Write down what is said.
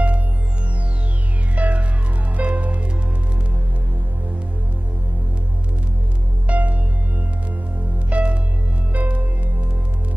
(no speech)